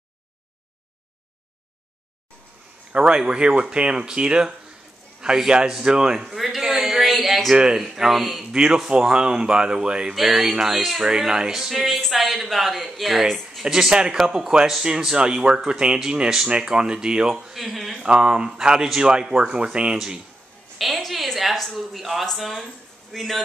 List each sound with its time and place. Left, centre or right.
2.9 s a man's voice: right
6.3 s a man's voice: centre
6.7 s a sound: centre
7.7 s speech: centre
8.5 s speech: centre
10.1 s speech: centre
11.8 s speech: centre
13.8 s speech: right
17.6 s speech: centre
18.0 s speech: right
20.7 s speech: centre